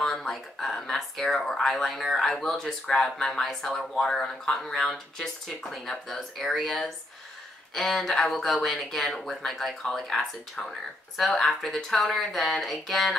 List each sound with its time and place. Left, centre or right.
0.0 s speech: centre